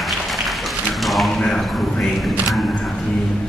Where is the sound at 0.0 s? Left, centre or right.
Centre.